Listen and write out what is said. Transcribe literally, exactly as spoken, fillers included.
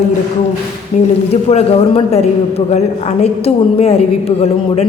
இருக்கும். மேலும் இதுபோல் கவர்மெண்ட் அறிவிப்புகள், அனைத்து உண்மை அறிவிப்புகளும் உடன்.